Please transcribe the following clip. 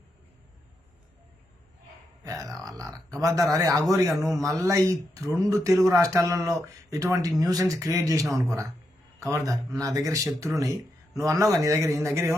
ఖబర్దార్. అరే అఘోరిగా నువ్వు మళ్ళీ ఈ రెండు తెలుగు రాష్ట్రాలలో ఎటువంటి న్యూసెన్స్ క్రియేట్ చేసినావు అనుకోరా, ఖబర్దార్. నా దగ్గర శక్తులు ఉన్నాయి. నువ్వు అన్నావుగా నీ దగ్గర.